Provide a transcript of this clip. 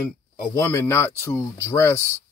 A woman not to dress.